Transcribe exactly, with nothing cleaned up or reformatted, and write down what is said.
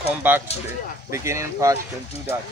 Come back to the beginning part, you can do that.